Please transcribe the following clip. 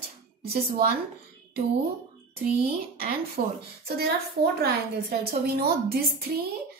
This is 1, 2, 3 and 4. So there are 4 triangles, right? So we know this 3